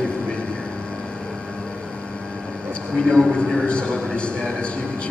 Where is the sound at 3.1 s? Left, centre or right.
Centre.